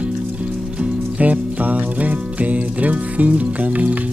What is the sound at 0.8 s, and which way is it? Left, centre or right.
Music, right.